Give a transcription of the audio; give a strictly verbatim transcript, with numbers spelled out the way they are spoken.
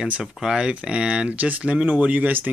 And subscribe, and just let me know what you guys think.